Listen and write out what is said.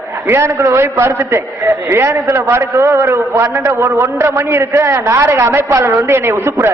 வேனுக்குள்ள போய் படுத்துட்டேன். வேனுக்குள்ள படுக்கவோ ஒரு 12 ஒரு 1:30 மணி இருக்கு. நாடக அமைப்பாளர் வந்து என்னை உசுப்புறாரு.